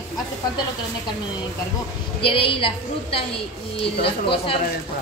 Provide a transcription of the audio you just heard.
Hace falta lo que la Carmen me encargó. Ya de ahí las frutas y las cosas.